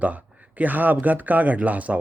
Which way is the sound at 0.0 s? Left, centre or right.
Right.